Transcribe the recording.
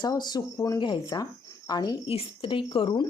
सुकवून घ्यायचा आणि इस्त्री करून.